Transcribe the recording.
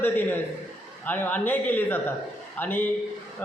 पद्धतीनं आणि अन्याय केले जातात आणि.